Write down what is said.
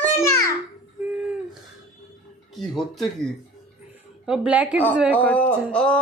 কি হচ্ছে কি? ও ব্ল্যাক হেডস বের করছে।